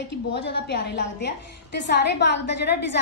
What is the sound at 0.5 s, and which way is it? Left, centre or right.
Speech, left.